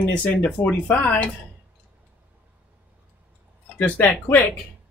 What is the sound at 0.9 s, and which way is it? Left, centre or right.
Speech, left.